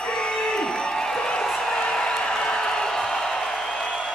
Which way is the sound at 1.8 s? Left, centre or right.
Left.